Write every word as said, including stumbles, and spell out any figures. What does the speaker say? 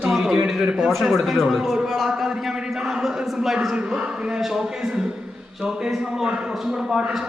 T വിക്ക് വേണ്ടിയിട്ട് ഒരു portion കൊടുത്തിട്ടേ ഉള്ളൂ. ഒരുപാട് ആക്കാതിരിക്കാൻ വേണ്ടിയിട്ടാണ് നമ്മൾ സിമ്പിൾ ആയിട്ട് ചെയ്തിട്ടുള്ളൂ. പിന്നെ ഷോക്കേസ് ഉണ്ട്. ഷോക്കേസ് നമ്മൾ കുറച്ചും കൂടെ പാർട്ടീഷൻ.